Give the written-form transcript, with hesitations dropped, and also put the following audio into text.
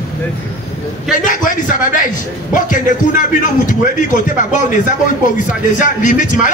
Kende koyebisa Babelge, bokende kuna, bino mutu boyebi kote baborne eza, bobongisa déjà limite.